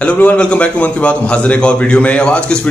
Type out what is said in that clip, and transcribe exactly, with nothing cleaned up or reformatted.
Hello everyone, welcome back to Mann Ki Baat. हम हाजिर एक और वीडियो में। अब आज के इस।